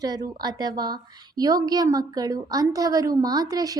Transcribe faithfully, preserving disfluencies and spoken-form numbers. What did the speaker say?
ಅಥವಾ ಯೋಗ್ಯ ಮಕ್ಕಳು ಅಂಥವರು ಮಾತ್ರ.